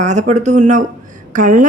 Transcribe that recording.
బాధపడుతూ ఉన్నావు. కళ్ళ.